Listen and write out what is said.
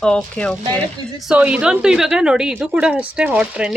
Okay okay so ಇದಂತೂ ಇವಾಗ ನೋಡಿ, ಇದು ಕೂಡ ಅಷ್ಟೇ ಹಾಟ್ ಟ್ರೆಂಡಿಂಗ್.